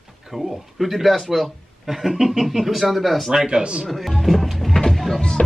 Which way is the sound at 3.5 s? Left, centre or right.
Right.